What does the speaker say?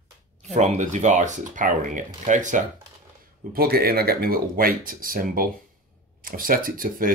from the device that's powering it. Okay, so we plug it in, I get my little weight symbol. I've set it to